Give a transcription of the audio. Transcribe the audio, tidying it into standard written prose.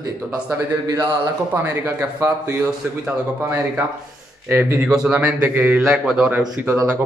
Detto, basta vedervi la Coppa America che ha fatto, io l'ho seguita la Coppa America e vi dico solamente che l'Ecuador è uscito dalla Coppa.